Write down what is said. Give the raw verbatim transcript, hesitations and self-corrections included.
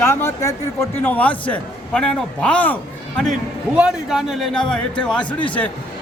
આમાં તેત્રીસ કોટીનો વાસ છે, પણ એનો ભાવ અને ફુવાડી ગાને લઈને આવ્યા, હેઠે વાસળી છે.